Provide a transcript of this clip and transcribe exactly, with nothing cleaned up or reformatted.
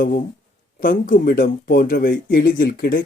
தங்குமிடம் போன்றவை எளிதில் கிடை.